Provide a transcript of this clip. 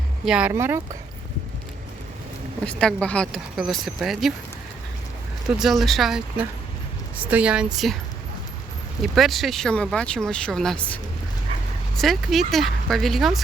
Ярмарок. Ось так багато велосипедів тут залишають на стоянці. І перше, що ми бачимо, що в нас це квіти, павільйон з